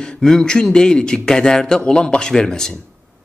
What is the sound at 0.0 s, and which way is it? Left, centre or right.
A man's voice, centre.